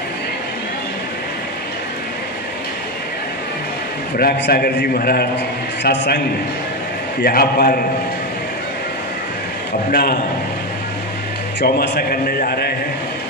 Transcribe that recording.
पराग सागर जी महाराज सत्संग यहाँ पर अपना चौमासा करने जा रहे हैं।